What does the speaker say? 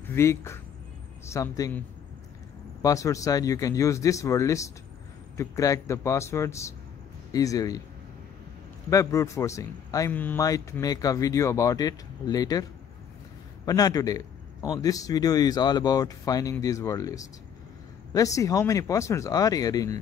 Weak something password site, you can use this wordlist to crack the passwords easily by brute forcing. I might make a video about it later, but not today. This video is all about finding these word lists. Let's see how many passwords are here in.